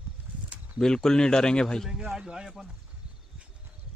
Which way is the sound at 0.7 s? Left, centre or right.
Centre.